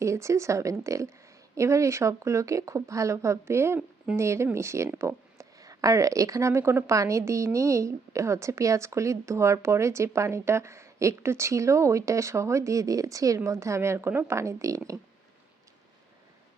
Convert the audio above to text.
দিয়েছি সয়াবিন তেল। এবার এই সবগুলোকে খুব ভালোভাবে নেড়ে মিশিয়ে নেব। আর এখানে আমি কোনো পানি দিইনি, এই হচ্ছে পেঁয়াজকলি ধোয়ার পরে যে পানিটা একটু ছিল ওইটা সহ দিয়ে দিয়েছি, এর মধ্যে আমি আর কোনো পানি দিইনি।